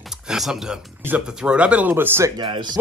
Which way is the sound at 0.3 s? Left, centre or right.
Centre.